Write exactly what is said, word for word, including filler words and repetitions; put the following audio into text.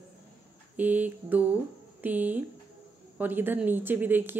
एक दो तीन, और इधर नीचे भी देखिए।